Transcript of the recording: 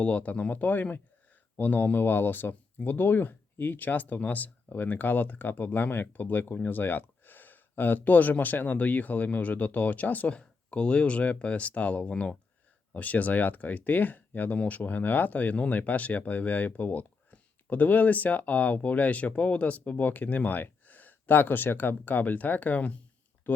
Болота на моторі, воно омивалося водою, і часто в нас виникала така проблема, як пробликування зарядку. Теж машина доїхали ми вже до того часу, коли вже перестало воно ще зарядка йти. Я думав, що в генераторі, ну, найперше я перевіряю проводку. Подивилися, а управляючого провода з приборки немає. Також я кабель трекером.